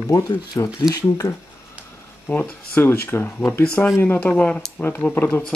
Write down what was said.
Работает, все отличненько. Вот, ссылочка в описании на товар этого продавца.